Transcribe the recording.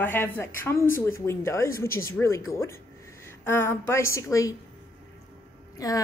I have that comes with Windows, which is really good. Basically,